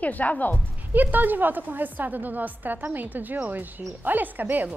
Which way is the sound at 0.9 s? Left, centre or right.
Right.